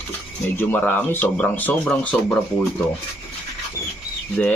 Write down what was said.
Medyo marami, sobrang sobrang sobra po ito. Then,